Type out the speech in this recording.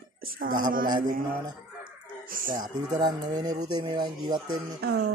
ගහකොළ හැදෙන්න ඕන. දැන් අපි විතරක් නෙවෙයිනේ පුතේ මේවායින් ජීවත් වෙන්නේ. ඔව්.